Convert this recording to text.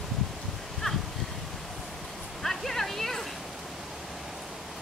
I'm good, how are you?